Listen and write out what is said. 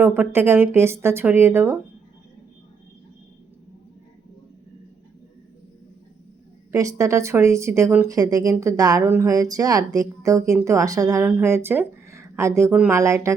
ওপর থেকে আমি পেস্তা ছড়িয়ে দেবো। পেস্তাটা ছড়িয়েছি, দেখুন খেতে কিন্তু দারুণ হয়েছে আর দেখতেও কিন্তু অসাধারণ হয়েছে। আর দেখুন মালাইটা।